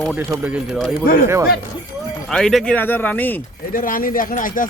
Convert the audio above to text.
মোটামুটি সব দেখেছিল এই বলতে। আর এটা কি রাজার রানী? এটা রানী এখন আইতা।